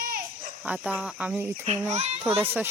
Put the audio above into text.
आता आम्ही इथून थोडंसं.